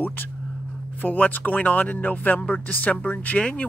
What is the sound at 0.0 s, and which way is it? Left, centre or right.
Speech, left.